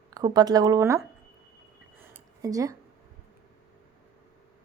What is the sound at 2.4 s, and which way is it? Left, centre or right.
Speech, centre.